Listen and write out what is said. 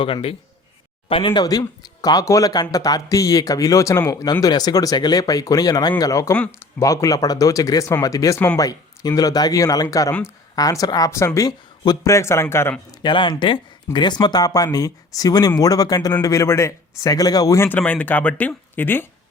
అండి. 12వది కాకోల కంట తార్తీయేక విలోచనము నందు నెసగడు సెగలేపై కొనియ ననంగ లోకం బాకుల పడదోచ గ్రీష్మం అతి భీష్మంబై. ఇందులో దాగియున్న అలంకారం answer option B ఉత్ప్రేక్ష అలంకారం. ఎలా అంటే గ్రీష్మ తాపాన్ని శివుని మూడవ కంటి నుండి వెలువడే సెగలుగా ఊహించడమైంది కాబట్టి ఇది.